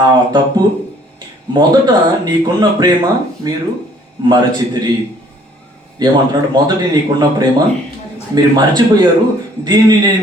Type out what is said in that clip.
తప్పు. మొదట నీకున్న ప్రేమ మీరు మరచితిరి. ఏమంటున్నాడు? మొదటి నీకున్న ప్రేమ మీరు మర్చిపోయారు. దీన్ని నేను.